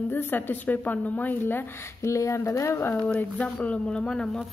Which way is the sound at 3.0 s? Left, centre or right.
Left.